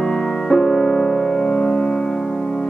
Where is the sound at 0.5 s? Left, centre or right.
Centre.